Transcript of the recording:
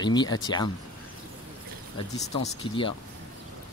عام. La distance qu'il y a.